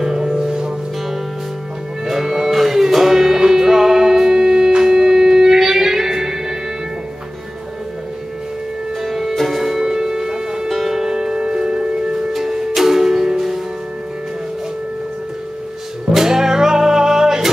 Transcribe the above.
And my mother would cry. So where are you?